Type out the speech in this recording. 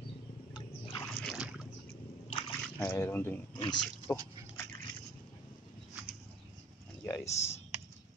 Mayroon ding insekto. Ayan guys.